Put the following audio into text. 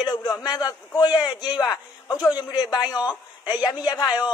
လုပ်ပြီးတော့ မှန်စွာ ကိုယ့်ရဲ့ကျေးရွာ အုပ်ချုပ်ရေးမှူးတွေပိုင်းရော ရပ်မိရပ်ဖရော။